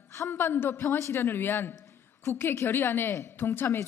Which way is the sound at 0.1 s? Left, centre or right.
Left.